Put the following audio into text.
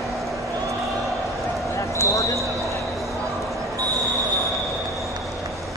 Max Morgan.